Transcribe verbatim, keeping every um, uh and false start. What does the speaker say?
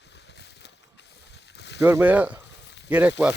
Görmeye gerek var.